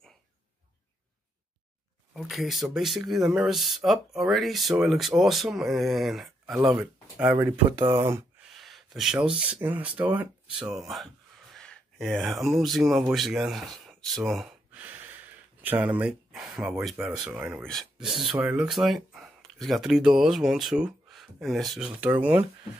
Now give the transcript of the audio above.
Okay, so basically the mirror's up already, so it looks awesome, and I love it. I already put the shelves in the store, so yeah, I'm losing my voice again, so I'm trying to make my voice better. So anyways, this is what it looks like. It's got three doors, 1, 2, and this is the third one.